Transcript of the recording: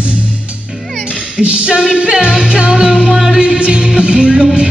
Et jamais perd, car le roi lui dit nous voulons.